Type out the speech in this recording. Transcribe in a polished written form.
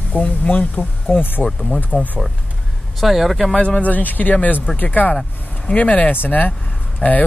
Com muito conforto, muito conforto. Isso aí era o que mais ou menos a gente queria mesmo, porque, cara, ninguém merece, né? Eu